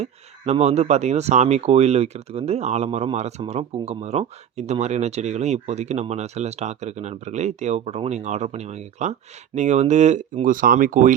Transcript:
நம்ம வந்து பார்த்திங்கன்னா சாமி கோயிலில் வைக்கிறதுக்கு வந்து ஆலமரம், அரச மரம், புங்க மரம் இந்த மாதிரியான செடிகளும் இப்போதைக்கு நம்ம நர்சரியில் ஸ்டாக் இருக்குது நண்பர்களே. தேவைப்படுறவங்க நீங்கள் ஆர்டர் பண்ணி வாங்கிக்கலாம். நீங்கள் வந்து உங்கள் சாமி கோயில்.